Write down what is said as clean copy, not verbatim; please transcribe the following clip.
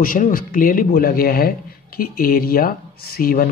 Question में clearly बोला गया है कि एरिया C1।